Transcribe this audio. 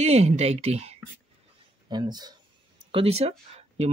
डाइग्री। हेर्नुहोस् कति छ। यो।